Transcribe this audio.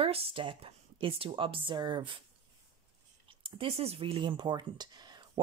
First step is to observe. This is really important.